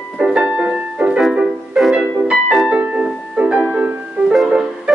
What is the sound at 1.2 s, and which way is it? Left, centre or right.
Music, centre.